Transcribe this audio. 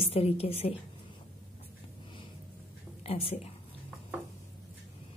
इस तरीके से ऐसे।